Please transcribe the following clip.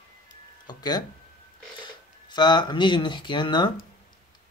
Okay، فبنيجي بنحكي عنا.